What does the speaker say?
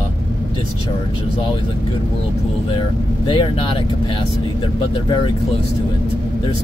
discharge. There's always a good whirlpool there. They are not at capacity, but they're very close to it. There's